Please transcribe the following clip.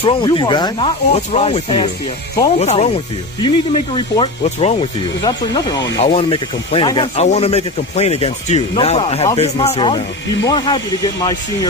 What's wrong with you, guy? What's wrong with you? What's wrong with you? Do you need to make a report? What's wrong with you? There's absolutely nothing wrong with me. I want to make a complaint against. I want to make a complaint against you. now No problem. I have business here now. I'll be more happy to get my senior.